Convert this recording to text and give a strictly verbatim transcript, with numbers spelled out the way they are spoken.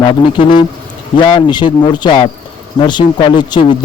मागणी केली. या निषेध मोर्चात नर्सिंग कॉलेजचे विद्यार्थी.